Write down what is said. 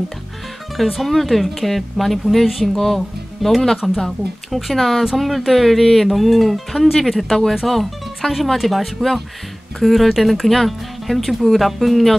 그래서 선물들 이렇게 많이 보내주신 거 너무나 감사하고, 혹시나 선물들이 너무 편집이 됐다고 해서 상심하지 마시고요. 그럴 때는 그냥 햄튜브 나쁜